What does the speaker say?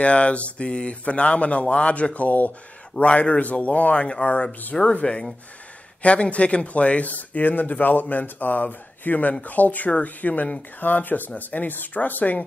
As the phenomenological riders along are observing, having taken place in the development of human culture, human consciousness. And he's stressing